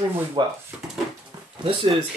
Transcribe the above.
Extremely well. This is